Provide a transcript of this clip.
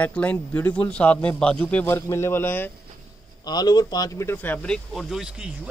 Neckline beautiful, साथ में बाजू पे वर्क मिलने वाला है। All over 5 metre fabric और जो इसकी।